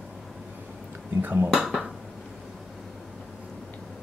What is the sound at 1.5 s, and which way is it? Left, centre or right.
Speech, centre.